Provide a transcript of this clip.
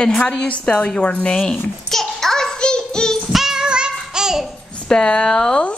And how do you spell your name? Jocelyn. Spell.